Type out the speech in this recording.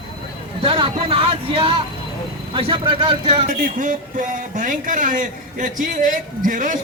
जर आपण आज या अशा प्रकारच्या खूप भयंकर आहे, याची एक झेरॉक्स.